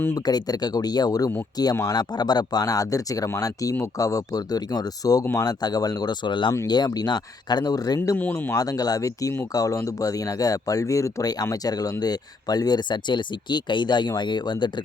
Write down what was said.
முன்பு கிடைத்திருக்கக்கூடிய ஒரு முக்கியமான பரபரப்பான அதிர்ச்சிகரமான திமுகவை பொறுத்த வரைக்கும் ஒரு சோகமான தகவல்னு கூட சொல்லலாம். ஏன் அப்படின்னா கடந்த ஒரு 2-3 மாதங்களாகவே திமுகவில் வந்து பார்த்தீங்கன்னாக்க பல்வேறு துறை அமைச்சர்கள் வந்து பல்வேறு சர்ச்சையில் சிக்கி கைதாகி வந்துட்டு.